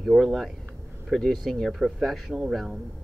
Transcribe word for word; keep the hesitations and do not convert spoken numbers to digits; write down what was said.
Your life, producing your professional realm.